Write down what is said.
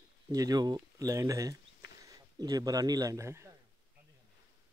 ये जो लैंड है ये बरानी लैंड है।